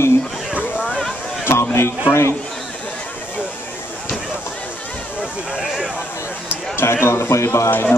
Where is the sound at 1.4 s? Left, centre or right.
Left.